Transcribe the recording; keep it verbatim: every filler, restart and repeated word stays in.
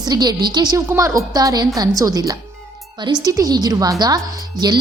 ಹೆಸರಿಗೆ D K Shivakumar ಒಪ್ತಾರೆ ಅಂತ ಅನ್ಸೋದಿಲ್ಲ. ಪರಿಸ್ಥಿತಿ ಹೀಗಿರುವಾಗ.